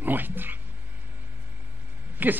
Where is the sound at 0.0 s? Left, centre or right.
Right.